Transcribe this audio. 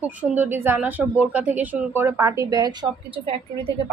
খুব সুন্দর ডিজাইনার সব বোরকা থেকে শুরু করে পার্টি ব্যাগ সব কিছু ফ্যাক্টরি থেকে।